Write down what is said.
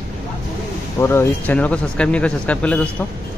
और इस चैनल को सब्सक्राइब नहीं कर सब्सक्राइब कर ले दोस्तों।